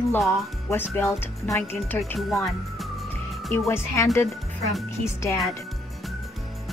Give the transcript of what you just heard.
Law was built 1931. It was handed from his dad.